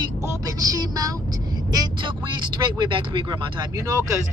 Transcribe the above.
Open she mouth, it took we straight way back to we grandma time, you know, because